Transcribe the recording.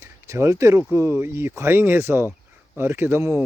절대로 이 과잉해서 이렇게 너무.